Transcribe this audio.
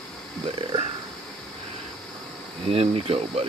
There. In you go, buddy.